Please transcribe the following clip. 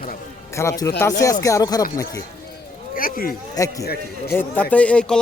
খারাপ ছিল, তার চেয়ে আজকে আরো খারাপ নাকি? একই। একই। তাতে এই কলা।